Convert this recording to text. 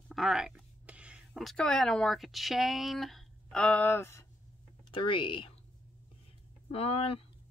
All right, let's go ahead and work a chain of 3. 1,